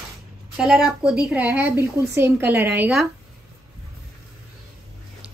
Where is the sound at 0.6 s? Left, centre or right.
Centre.